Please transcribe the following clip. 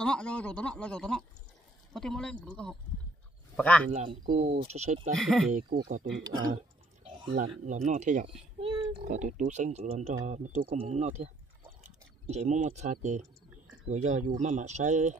Nó rồi nó có thêm một lên bữa có học. Làm cô cho sấy lá thì cô có tụi làm nó thế vậy có tụi tú sinh tụi lần cho mà tu có muốn nó thế vậy muốn một xa thì rồi do dù mà sai.